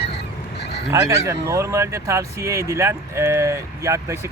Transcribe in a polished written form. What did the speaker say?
Arkadaşlar, normalde tavsiye edilen yaklaşık